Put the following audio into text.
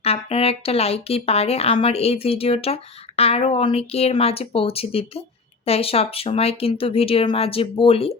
আপনার একটা লাইকই পারে আমার এই ভিডিওটা আরও অনেকের মাঝে পৌঁছে দিতে। তাই সব সময় কিন্তু ভিডিওর মাঝে বলি।